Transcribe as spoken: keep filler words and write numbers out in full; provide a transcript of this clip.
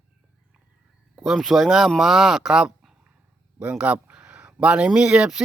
ความสวยงามมากครับ เบิ่งครับ บ้านนี้มี FC.